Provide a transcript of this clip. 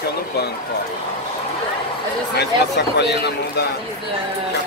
No banco, ó. Mais uma sacolinha na mão da.